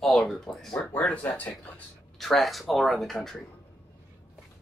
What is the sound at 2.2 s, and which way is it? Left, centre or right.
Speech, centre.